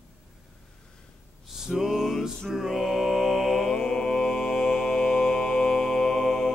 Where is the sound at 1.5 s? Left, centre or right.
Centre.